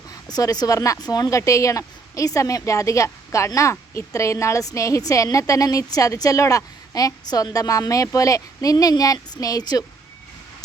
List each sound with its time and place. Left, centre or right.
0.3 s a woman's voice: left
1.4 s a woman's voice: left